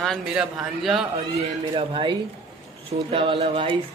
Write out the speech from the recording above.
मेरा भांजा और ये मेरा भाई, छोटा वाला भाई।